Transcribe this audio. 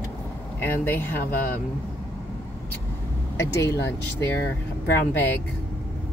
And they have a day lunch there, a brown bag.